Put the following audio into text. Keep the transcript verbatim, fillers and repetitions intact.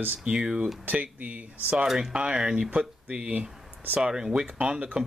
You take the soldering iron, you put the soldering wick on the component.